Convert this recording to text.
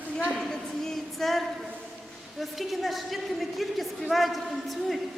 Настоятеля цієї церкви. І оскільки наші дітки не тільки співають і танцюють,